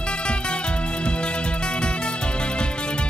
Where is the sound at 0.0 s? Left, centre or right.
Left.